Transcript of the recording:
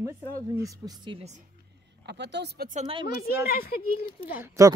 Мы сразу не спустились. А потом с пацанами мы сразу ходили туда. Так.